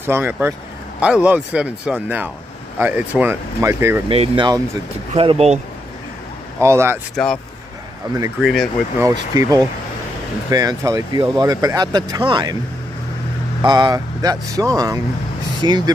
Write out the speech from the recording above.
Song at first. I love Seventh Son now. It's one of my favorite Maiden albums. It's incredible. All that stuff. I'm in agreement with most people and fans how they feel about it. But at the time, that song seemed to